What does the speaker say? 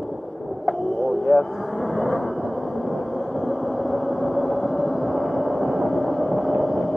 Oh yes.